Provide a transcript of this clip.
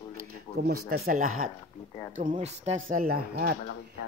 Kumusta sa lahat? Kumusta sa lahat?